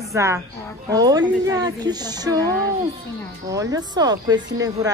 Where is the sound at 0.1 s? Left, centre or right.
Centre.